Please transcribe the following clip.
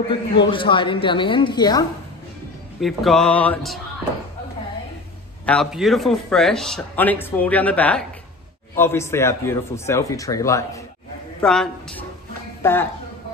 Brick wall to tie it in down the end here. We've got our beautiful fresh onyx wall down the back. Obviously our beautiful selfie tree, like front, back.